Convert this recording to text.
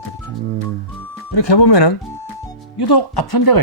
이렇게 해보면은 유독 아픈 데가.